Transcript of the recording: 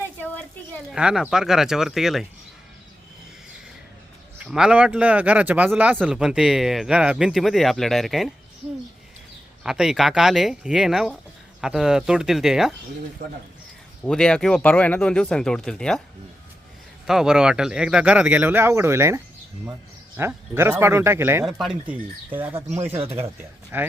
वरती गेलं. हा ना, पार घराच्या वरती गेलंय. मला वाटलं घराच्या बाजूला असेल, पण ते घरा भिंतीमध्ये आहे आपल्या डायरेक्ट आहे ना. आता हे काका आले, हे आहे ना, आता तोडतील ते. हा, उद्या किंवा परवा आहे ना, 2 दिवसांनी तोडतील ते. हा, तेव्हा बरं वाटेल. एकदा घरात गेल्यावर लय अवघड होईल आहे ना. मग. हा, घरच पाडून टाकेल आहे ना. घरात पाडीन ती ते आता म्हैस जातं घरात त्या. आहे.